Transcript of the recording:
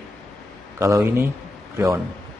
Kalau ini ground.